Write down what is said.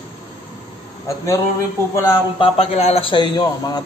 At meron rin po pala akong papakilala sa inyo, mga.